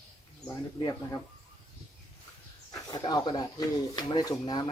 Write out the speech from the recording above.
วางเรียบๆนะครับ แล้วก็เอากระดาษที่ยังไม่ได้จุ่มน้ำ